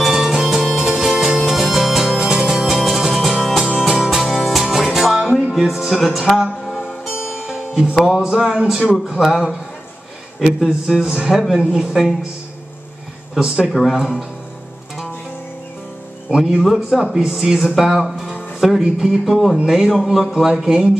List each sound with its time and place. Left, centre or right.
0.0 s music: centre
4.2 s music: centre
6.3 s speech: centre
6.7 s music: left
7.2 s music: left
7.4 s music: centre
7.9 s speech: centre
8.2 s speech: centre
13.7 s speech: centre
16.3 s speech: centre